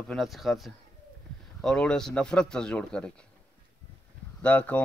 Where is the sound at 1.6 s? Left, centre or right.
Centre.